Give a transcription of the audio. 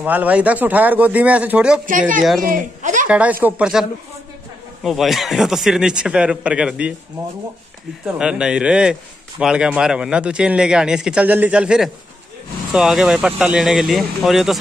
माल भाई दक्ष उठा यार, गोदी में ऐसे छोड़ दो, गिर दिया यार तुमने। चढ़ा इसको ऊपर चल। ओ भाई ये तो सिर नीचे पैर ऊपर कर दिए। अरे नहीं रे बाल का मारा बनना, तू चेन लेके आनी है इसकी, चल जल्दी चल फिर। तो आगे भाई पट्टा लेने के लिए, और ये तो।